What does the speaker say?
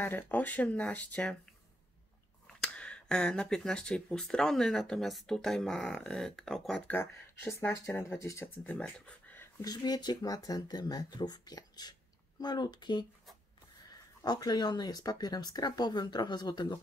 18 na 15,5 strony, natomiast tutaj ma okładka 16 na 20 cm. Grzbiecik ma centymetrów 5. Malutki. Oklejony jest papierem skrapowym, trochę złotego.